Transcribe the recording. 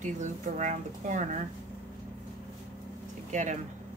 Loop around the corner to get him.